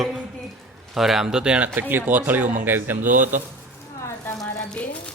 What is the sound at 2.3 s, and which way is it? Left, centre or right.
Speech, right.